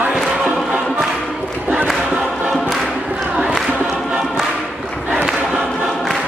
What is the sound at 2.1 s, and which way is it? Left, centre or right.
Choir, centre.